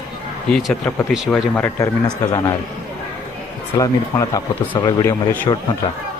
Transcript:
ही छत्रपती शिवाजी महाराज टर्मिनसला जाणार आहे. चला, मी तुम्हाला दाखवतो सगळं व्हिडिओमध्ये, शेवट पण राहा.